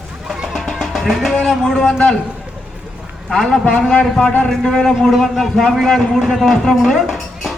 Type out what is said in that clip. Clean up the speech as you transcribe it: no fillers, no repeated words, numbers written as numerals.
2300. తాళ్ళ భానుగారి పాట 2300. స్వామిగారి 3 జత వస్త్రములు.